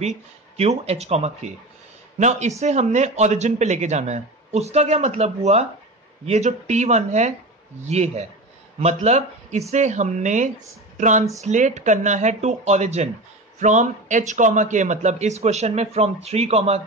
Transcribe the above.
Be Q h comma k. Now इसे हमने origin पे लेके जाना है। उसका क्या मतलब हुआ, ये जो T1 है ये है, मतलब इसे हमने ट्रांसलेट करना है to origin from h comma k, मतलब इस क्वेश्चन में फ्रॉम 3,